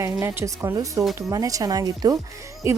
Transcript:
ಎಣ್ಣೆ ಹಚ್ಚಿಸ್ಕೊಂಡು. ಸೊ ತುಂಬಾ ಚೆನ್ನಾಗಿತ್ತು.